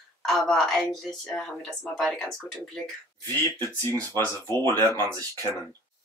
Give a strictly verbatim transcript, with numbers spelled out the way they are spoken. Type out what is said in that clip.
Aber eigentlich äh, haben wir das immer beide ganz gut im Blick. Wie beziehungsweise wo lernt man sich kennen?